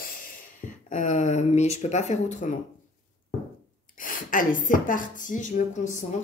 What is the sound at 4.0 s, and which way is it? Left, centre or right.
A woman's voice, left.